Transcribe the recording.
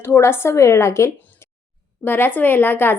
थोडासा वेळ लागेल. बऱ्याच वेळेला गाजर.